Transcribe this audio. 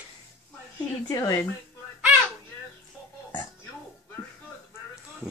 What are you doing?